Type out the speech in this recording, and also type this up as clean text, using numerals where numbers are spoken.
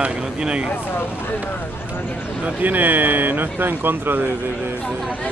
Que no está en contra de